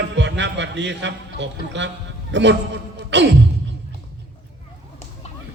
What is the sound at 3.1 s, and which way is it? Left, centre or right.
Music, right.